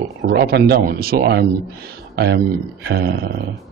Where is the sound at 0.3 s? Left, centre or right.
Right.